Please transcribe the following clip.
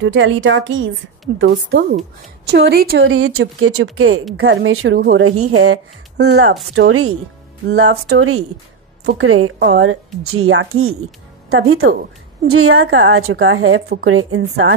To tele talkies. दोस्तों, चोरी चोरी चुपके चुपके घर में शुरू हो रही है love story. Love story Fukrey और जिया की। तभी तो जिया का आ चुका है फुकरे इंसान।